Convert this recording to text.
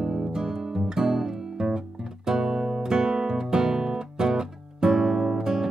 (no speech)